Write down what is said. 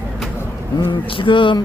지금.